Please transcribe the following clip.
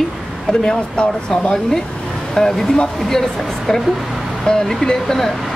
අද මේ අවස්ථාවට සහභාගී වුණේ විධිමත් විදියට සකස් කරපු ලිපි ලේඛන.